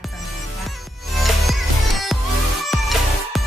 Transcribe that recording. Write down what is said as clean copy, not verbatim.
From Cat.